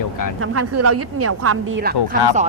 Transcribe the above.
ยวกัน สำคัญคือเรายึดเหนี่ยวความดีหลัก ถูกครับ คำสอน